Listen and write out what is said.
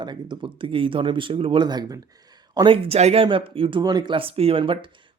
তারা কিন্তু প্রত্যেকে এই ধরনের বিষয়গুলো বলে থাকবেন। অনেক জায়গায় ম্যাপ ইউটিউবে অনেক ক্লাস পেয়ে যাবেন, বাট।